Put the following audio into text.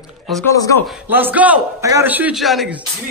Let's go, let's go, let's go. I gotta shoot y'all niggas.